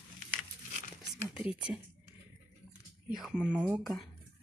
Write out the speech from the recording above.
Посмотрите, их много.